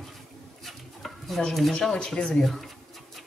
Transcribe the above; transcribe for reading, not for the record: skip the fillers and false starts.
Даже убежала через верх.